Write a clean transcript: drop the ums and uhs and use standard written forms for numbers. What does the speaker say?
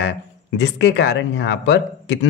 है, जिसके कारण यहाँ पर कितना।